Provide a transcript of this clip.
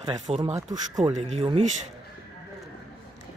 Református kollégium is.